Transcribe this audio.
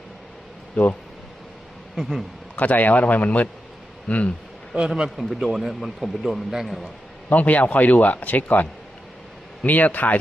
ดู อื้อหือ เข้าใจยังว่าทำไมมันมืด เออทำไมผมไปโดนเนี่ยมันผมไปโดนมันได้ไงวะ ต้องพยายามคอยดูอะเช็คก่อน นี่จะถ่าย